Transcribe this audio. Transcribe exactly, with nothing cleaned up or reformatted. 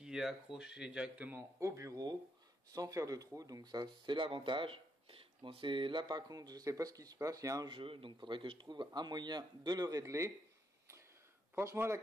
Qui est accroché directement au bureau sans faire de trou, donc ça c'est l'avantage. Bon, c'est là par contre, je sais pas ce qui se passe, il y a un jeu, donc faudrait que je trouve un moyen de le régler. Franchement, la